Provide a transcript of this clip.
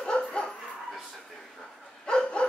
Just sit there, you go.